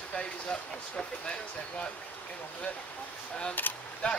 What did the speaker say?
The babies up, scruff the neck, say, right, get on with it. That